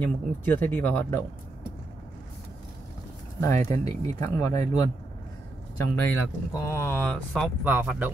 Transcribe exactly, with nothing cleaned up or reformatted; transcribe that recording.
Nhưng mà cũng chưa thấy đi vào hoạt động. Đây, Thiện định đi thẳng vào đây luôn. Trong đây là cũng có shop vào hoạt động.